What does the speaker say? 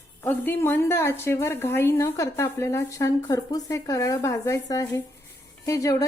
अगदी मंद आचेवर घाई न करता आपल्याला छान खरपूस हे कारळं भाजायचं आहे. हे जेवढं